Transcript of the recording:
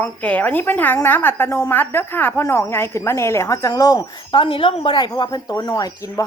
องแกบ อันนี้เป็นถังน้ำอัตโนมัติเด้อค่ะ พอน้องใหญ่ขึ้นมาแน่แล้วเฮาจั่งลง ตอนนี้ลงบ่ได้เพราะว่าเพิ่นโตน้อยกินบ่